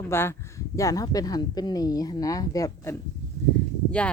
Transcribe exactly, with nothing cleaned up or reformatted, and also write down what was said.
ว่าย่านเฮาเป็นหันเป็นหนีหั้นนะแบบอัน ย่าน.